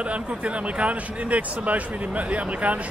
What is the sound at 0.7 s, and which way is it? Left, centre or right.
Speech, right.